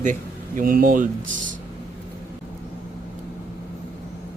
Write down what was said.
Yung molds.